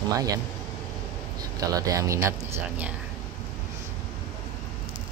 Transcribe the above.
Lumayan kalau ada yang minat misalnya.